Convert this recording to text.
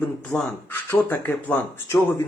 План. Що таке план? З чого він